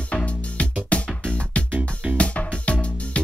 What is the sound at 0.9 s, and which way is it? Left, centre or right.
Music, left.